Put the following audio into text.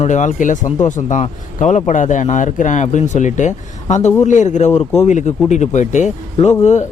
உன்னுடைய வாழ்க்கையில் சந்தோஷம்தான், கவலைப்படாத, நான் இருக்கிறேன் அப்படின்னு சொல்லிட்டு அந்த ஊர்லேயே இருக்கிற ஒரு கோவிலுக்கு கூட்டிகிட்டு போயிட்டு லோகு